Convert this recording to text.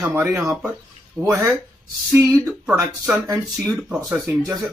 हमारे यहाँ पर, वो है seed production and seed processing. जैसे।